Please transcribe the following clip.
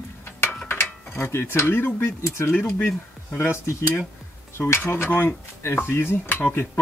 Okay, it's a little bit rusty here, so it's not going as easy. Okay,